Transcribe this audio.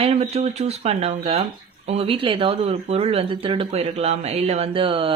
Number 2 choose பண்ணவங்க, உங்கள் வீட்டில் ஏதாவது ஒரு பொருள் வந்து திருடு போயிருக்கலாம், இல்லை வந்து.